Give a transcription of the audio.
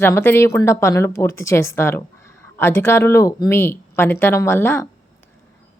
శ్రమ తెలియకుండా పనులు పూర్తి చేస్తారు. అధికారులు మీ పనితనం వల్ల.